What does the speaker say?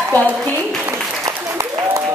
Kalki.